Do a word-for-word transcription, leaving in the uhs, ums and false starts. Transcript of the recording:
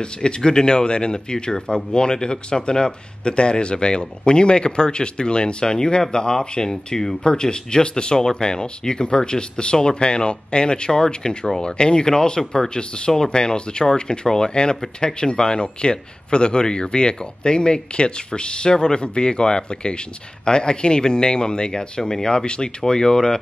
It's, it's good to know that in the future, if I wanted to hook something up, that that is available. When you make a purchase through Lensun, you have the option to purchase just the solar panels. You can purchase the solar panel and a charge controller, and you can also purchase the solar panels, the charge controller, and a protection vinyl kit for the hood of your vehicle. They make kits for several different vehicle applications. I, I can't even name them. They got so many. Obviously, Toyota,